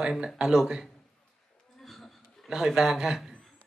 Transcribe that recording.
Em alo cái. Nó hơi vang ha.